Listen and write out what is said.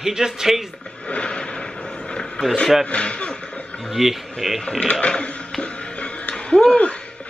He just teased with a serpent. Yeah. Woo.